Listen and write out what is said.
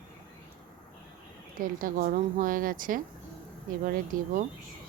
তেলটা গরম হয়ে গেছে, এবারে দেব।